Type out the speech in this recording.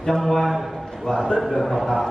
Chăm ngoan và tích cực học tập.